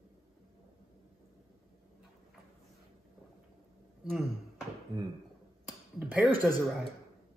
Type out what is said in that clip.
The Parish does it right.